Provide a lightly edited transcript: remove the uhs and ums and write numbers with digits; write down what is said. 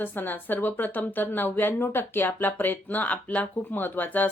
असताना सर्वप्रथम तर 99% आपला प्रयत्न आपला खूप महत्त्वाचा.